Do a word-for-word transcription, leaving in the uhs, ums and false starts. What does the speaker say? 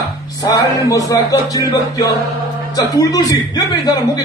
살모사 껍질 벗겨. 자, 둘둘씩 옆에 있는 사람 목에.